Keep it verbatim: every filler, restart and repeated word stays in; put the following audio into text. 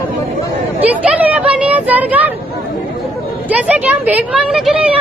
किसके लिए बनी है सरकार? जैसे कि हम भीख मांगने के लिए।